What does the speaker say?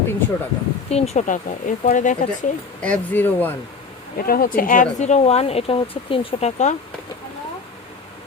300 টাকা। 300 টাকা। এরপরে দেখাচ্ছি F01। এটা হচ্ছে F01, এটা হচ্ছে 300 টাকা।